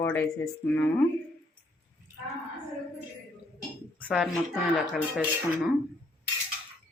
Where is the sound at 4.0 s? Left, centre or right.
Centre.